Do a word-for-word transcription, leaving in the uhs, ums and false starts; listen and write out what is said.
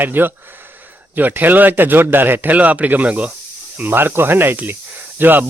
જો જો ઠેલો એક તો જોરદાર હે, ઠેલો આપણી ગમે ગો માર્કો હે ને એટલી. જો આ.